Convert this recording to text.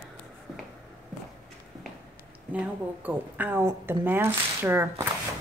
Now we'll go out the master.